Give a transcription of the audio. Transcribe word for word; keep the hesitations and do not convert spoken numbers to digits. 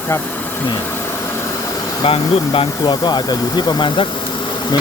ครับนี่ บางรุ่นบางตัวก็อาจจะอยู่ที่ประมาณสัก